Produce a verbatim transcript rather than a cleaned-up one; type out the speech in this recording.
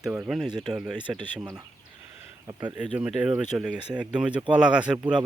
পারবেন। এই যেটা হলো এই সাইডের সীমানা, আপনার এই জমিটা এভাবে চলে গেছে একদম এই যে কলা গাছের পুরা।